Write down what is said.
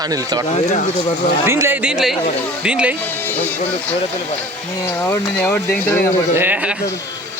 అనిల్ ఇట్లా పట్టుకో. దీంట్లో ఎయ్, దీంట్లో ఎయ్, దీంట్లో ఎయ్. ఎవడు నేను ఎవడు దిగుతాడు. ఏ.